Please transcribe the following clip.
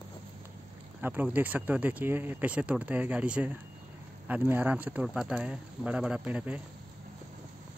आप लोग देख सकते हो, देखिए ये कैसे तोड़ते हैं गाड़ी से, आदमी आराम से तोड़ पाता है बड़ा बड़ा पेड़ पे।